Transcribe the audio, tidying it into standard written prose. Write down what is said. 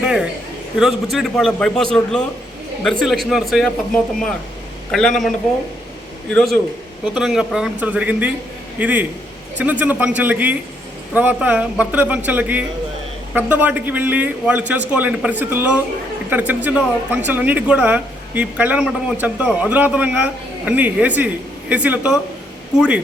అంటే ఈరోజు బుచ్చిరెడ్డిపాళెం బైపాస్ రోడ్లో దర్శి లక్ష్మీనరసయ్య పద్మావతమ్మ కళ్యాణ మండపం ఈరోజు నూతనంగా ప్రారంభించడం జరిగింది. ఇది చిన్న చిన్న ఫంక్షన్లకి, తర్వాత బర్త్డే ఫంక్షన్లకి, పెద్దవాటికి వెళ్ళి వాళ్ళు చేసుకోలేని పరిస్థితుల్లో ఇక్కడ చిన్న చిన్న ఫంక్షన్లన్నిటికి కూడా ఈ కళ్యాణ మండపం ఎంతో అధునాతనంగా అన్ని ఏసీలతో కూడి.